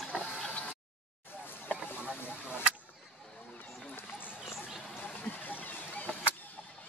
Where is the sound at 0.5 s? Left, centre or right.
Left.